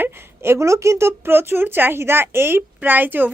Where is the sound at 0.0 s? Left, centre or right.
Right.